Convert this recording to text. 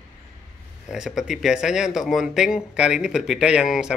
Nah, seperti biasanya untuk mounting kali ini berbeda yang